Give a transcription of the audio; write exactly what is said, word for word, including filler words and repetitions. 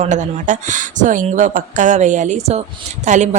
ఉండదన్నమాట. సో ఇంగువ పక్కాగా వేయాలి. సో తాలింపు.